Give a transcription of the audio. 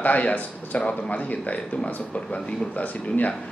Ya secara otomatis kita itu masuk perguruan tinggi bereputasi dunia.